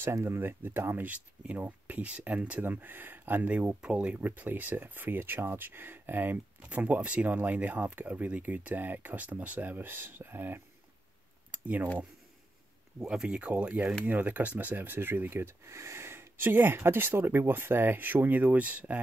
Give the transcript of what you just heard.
Send them the damaged, you know, piece into them, and they will probably replace it free of charge. From what I've seen online, they have got a really good customer service, you know, whatever you call it. Yeah, you know, the customer service is really good. So yeah, I just thought it'd be worth showing you those.